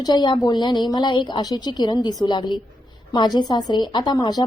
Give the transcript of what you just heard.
या बोलण्याने मला एक आशेची किरण दिसू लागली. माझे सासरे आता माझ्या.